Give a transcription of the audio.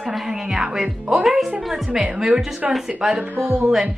Kind of hanging out with, all very similar to me, and we would just go and sit by the pool and